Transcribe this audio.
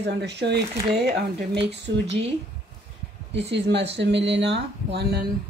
I want to show you today. I want to make sooji. This is my semolina, 1